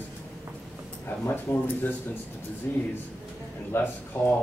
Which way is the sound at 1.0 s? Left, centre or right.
Left.